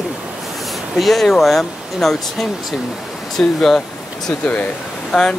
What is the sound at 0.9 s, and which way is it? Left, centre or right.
Speech, centre.